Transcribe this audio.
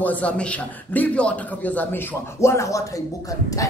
Wazamisha ndivyo watakavyozamishwa, wala hawataibuka tena.